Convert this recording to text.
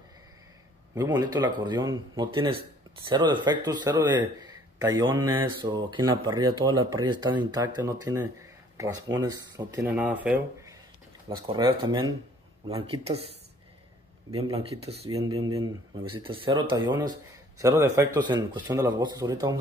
Muy bonito el acordeón, no tiene cero defectos, cero de tallones o aquí en la parrilla, toda la parrilla está intacta, no tiene raspones, no tiene nada feo. Las correas también blanquitas, bien blanquitas, bien, bien, bien nuevecitas, cero tallones, cero defectos en cuestión de las voces. Ahorita vamos